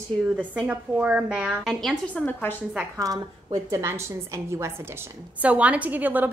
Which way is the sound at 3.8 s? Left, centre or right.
Right.